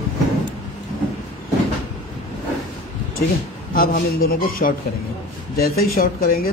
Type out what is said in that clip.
ठीक है। अब हम इन दोनों को शॉर्ट करेंगे। जैसे ही शॉर्ट करेंगे।